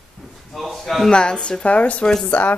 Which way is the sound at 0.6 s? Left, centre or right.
Centre.